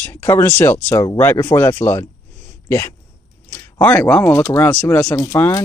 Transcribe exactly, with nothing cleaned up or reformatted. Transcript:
Covered in silt, so right before that flood. Yeah. All right, well, I'm gonna look around and see what else I can find.